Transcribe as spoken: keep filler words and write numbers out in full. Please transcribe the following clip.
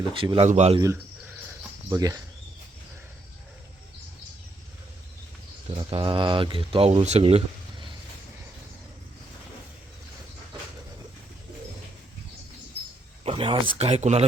लक्ष्मीला आज बाळ होईल, बघ्या. तर आता घेतो आवरून सगळं. आणि आज काय कोणाला.